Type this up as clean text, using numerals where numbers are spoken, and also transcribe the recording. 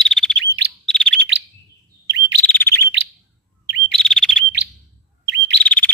(no speech)